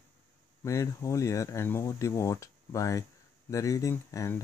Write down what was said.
Made holier and more devout by the reading and